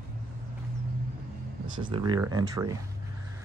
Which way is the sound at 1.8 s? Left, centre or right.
Centre.